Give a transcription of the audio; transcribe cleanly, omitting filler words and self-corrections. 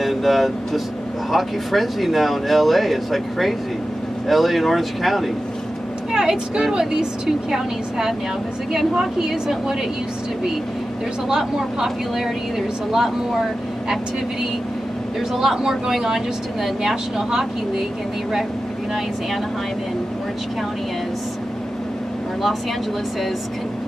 And just hockey frenzy now in LA. It's like crazy. LA and Orange County. Yeah, it's good what these two counties have now, because again, hockey isn't what it used to be. There's a lot more popularity, there's a lot more activity, there's a lot more going on just in the National Hockey League, and they recognize Anaheim and Orange County as, or Los Angeles as